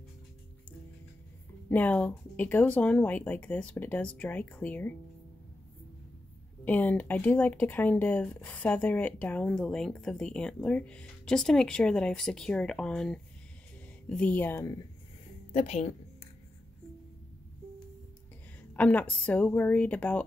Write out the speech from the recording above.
Now, it goes on white like this, but it does dry clear. And I do like to kind of feather it down the length of the antler just to make sure that I've secured on the paint. I'm not so worried about